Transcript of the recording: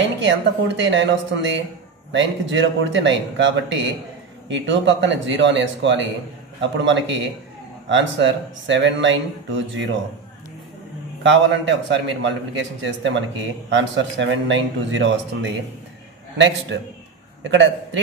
9కి ఎంత కూడితే 9 వస్తుంది? 9కి 0 కూడితే 9. కాబట్టి ఈ 2 పక్కన 0 అని వేసుకోవాలి. అప్పుడు మనకి ఆన్సర్ 7920. కావాలంటే ఒకసారి మీరు మల్టిప్లికేషన్ చేస్తే మనకి ఆన్సర్ 7920 వస్తుంది. నెక్స్ట్ ఇక్కడ 3.